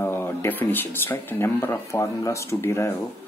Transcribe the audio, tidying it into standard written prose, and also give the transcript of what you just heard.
definitions, right? A number of formulas to derive.